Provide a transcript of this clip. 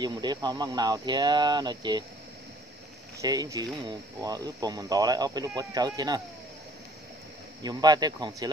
Yuav mus de qhov maj naus thiab no ces seb ib ntsis wb mus, wb puas mus ntov lawm ob peb lub pob tsawb thiab na. Yuav npaj tej khoom txiv.